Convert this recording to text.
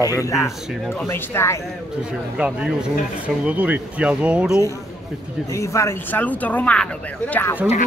Grandissimo. Come stai? Tu sei un grande, io sono il salutatore, ti adoro e ti chiedo. Devi fare il saluto romano però, ciao. Saluto.